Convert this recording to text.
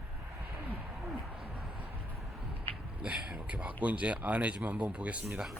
네, 이렇게 받고 이제 안에 좀 한번 보겠습니다.